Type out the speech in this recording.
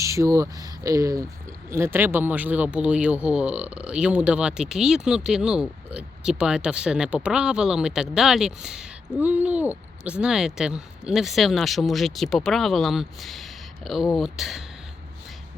Що не треба, можливо, було йому давати квітнути, ну, типа, це все не по правилам і так далі. Ну, знаєте, не все в нашому житті по правилам. От.